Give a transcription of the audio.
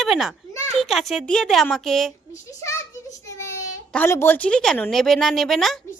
নেবে না? ঠিক আছে, দিয়ে দে আমাকে। মিষ্টি সব জিনিস নেবে। তাহলে বলছিলি কেন নেবে না নেবে না? মিষ্টি।